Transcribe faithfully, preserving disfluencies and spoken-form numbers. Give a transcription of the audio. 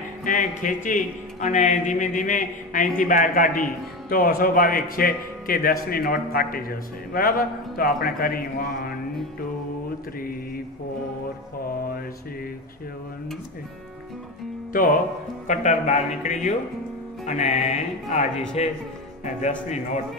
ખેંચી અને ધીમે ધીમે અહીંથી બહાર કાઢી તો સ્વાભાવિક છે કે દસની નોટ ફાટી જશે, બરાબર? તો આપણે કરી one two three four five six seven eight, તો કટર બહાર નીકળી ગયું અને આ જે છે દસની નોટ.